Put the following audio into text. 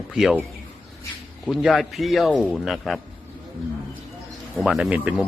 เพียว คุณยายเพียวนะครับ หมู่บ้านไดเมนเป็นหมู่